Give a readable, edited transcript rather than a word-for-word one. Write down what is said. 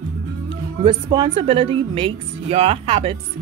Responsibility makes your habits